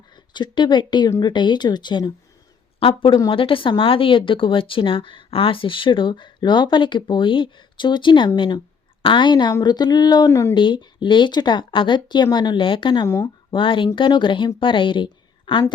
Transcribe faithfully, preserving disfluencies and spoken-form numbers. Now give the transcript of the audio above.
చుట్టుపెట్టియుండుటయు చూచెను. అప్పుడు మొదట సమాధి యొద్దకు వచ్చిన ఆ శిష్యుడు లోపలికి పోయి చూచి నమ్మెను. ఆయన మృతులలో నుండి లేచుట అగత్యమను లేఖనము వారింకను గ్రహింపరైరి. అంత.